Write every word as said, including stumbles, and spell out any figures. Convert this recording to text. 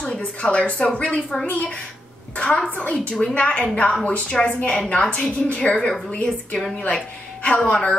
This color. So really for me, constantly doing that and not moisturizing it and not taking care of it really has given me like hell on earth.